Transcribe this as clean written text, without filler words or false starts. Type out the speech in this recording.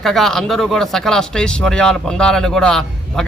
చక్కగా అందరూ కూడా సకల అష్టైశ్వర్యాలు పొందాలని కూడా.